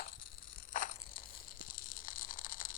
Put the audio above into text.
(no speech)